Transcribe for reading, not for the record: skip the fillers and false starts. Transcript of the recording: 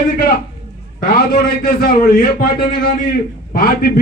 ఇక్కడ పేదోడైతే సార్ వాడు ఏ పార్టీ అయినా కానీ పార్టీ.